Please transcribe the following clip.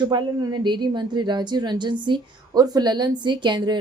પશુપાલન અને ડેરી મંત્રી રાજીવ રંજનસિંહ ઉર્ફ લલનસિંહ, કેન્દ્રીય.